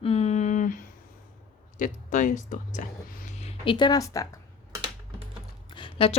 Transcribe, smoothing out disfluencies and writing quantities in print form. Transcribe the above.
Gdzie to jest tu? C. I teraz tak. Dlaczego